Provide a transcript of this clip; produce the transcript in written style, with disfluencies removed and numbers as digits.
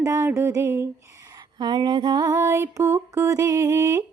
அழகாய் பூக்குதே.